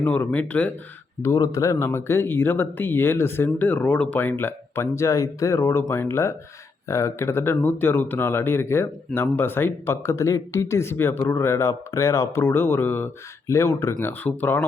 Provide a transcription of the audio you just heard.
500 metre தூரத்தில் நமக்கு 27 send road பாயிண்டில், பஞ்சாயத்து ரோடு பாயிண்டில் கிட்டத்தட்ட 164 அடி இருக்குது. நம்ம சைட் பக்கத்துலேயே DTCP approved, RERA approved ஒரு லேஅவுட் இருக்குங்க. சூப்பரான.